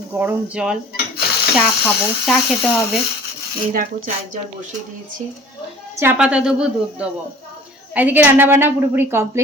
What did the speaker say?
গরম জল, চা খাবো, চা খেতে হবে। এই দেখো চায়ের জল বসিয়ে দিয়েছি, চা পাতা দেবো, দুধ দেবো। এদিকে রান্না বান্না পুরোপুরি কমপ্লিট।